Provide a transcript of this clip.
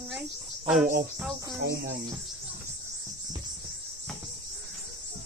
Right? Au, au. Au morung.